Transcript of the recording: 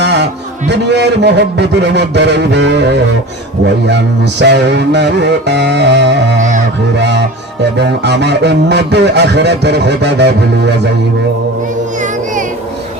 দুনিয়ার মহব্বতের মধ্যে রইব। ওয়ায়ানসাউনাল আখিরা, এবং আমার উম্মতে আখিরাতের কথাটা ভুলিয়া যাইব।